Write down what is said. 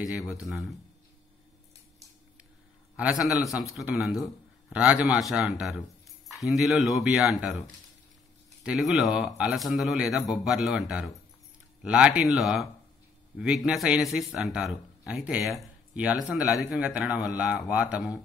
తెలియజేయబోతున్నాను. అలసందలను సంస్కృతం నందు రాజమాష అంటారు, హిందీలో లోబియా అంటారు, తెలుగులో అలసందలు లేదా బొబ్బర్లు అంటారు, లాటిన్లో విఘ్నసైనసిస్ అంటారు. అయితే ఈ అలసందలు అధికంగా తినడం వల్ల వాతము,